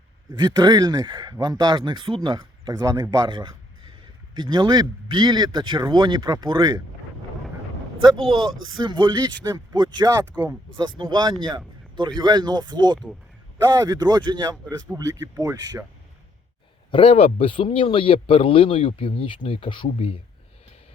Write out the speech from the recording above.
Вітрильних вантажних суднах, так званих баржах, підняли білі та червоні прапори. Це було символічним початком заснування торгівельного флоту та відродженням Республіки Польща. Рева, безсумнівно, є перлиною північної Кашубії.